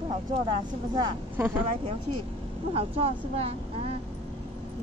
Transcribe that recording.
不好做的，是不是？调来调去不好做，是吧？啊。